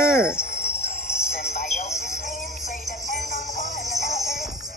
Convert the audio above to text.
Symbiosis means they depend on one another.